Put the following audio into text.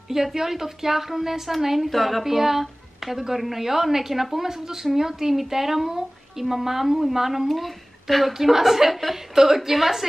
Γιατί όλοι το φτιάχνουν σαν να είναι η θεραπεία για τον κορονοϊό. Ναι, και να πούμε σε αυτό το σημείο ότι η μητέρα μου, η μαμά μου, η μάνα μου το δοκίμασε.